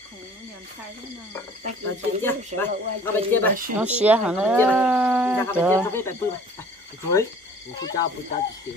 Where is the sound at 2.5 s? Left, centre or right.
Right.